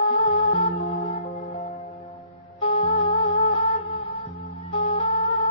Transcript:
(no speech)